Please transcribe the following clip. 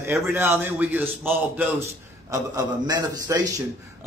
Every now and then we get a small dose of a manifestation.